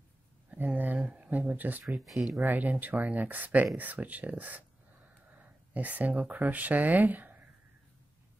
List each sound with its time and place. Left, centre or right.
0.5 s a sound: right
1.9 s speech: centre
2.4 s speech: right